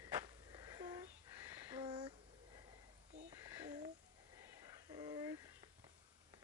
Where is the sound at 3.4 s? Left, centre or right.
Centre.